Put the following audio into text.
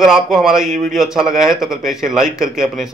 अगर आपको हमारा ये वीडियो अच्छा लगा है तो कृपया इसे लाइक करके अपने।